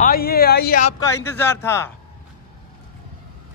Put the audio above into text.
आइए आइए, आपका इंतजार था।